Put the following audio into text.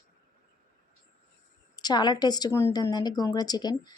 చాలా టేస్ట్గా ఉంటుందండి గోంగూర చికెన్.